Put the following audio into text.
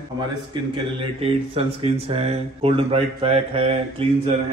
हमारे स्किन के related sunscreens हैं, golden bright pack है, क्लींजर है।